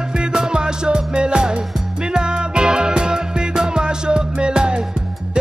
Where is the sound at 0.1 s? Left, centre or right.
Right.